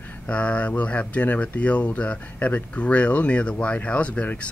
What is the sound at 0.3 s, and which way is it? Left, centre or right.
Speech, left.